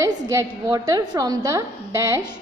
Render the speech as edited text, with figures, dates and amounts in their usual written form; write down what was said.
Get water from the dash.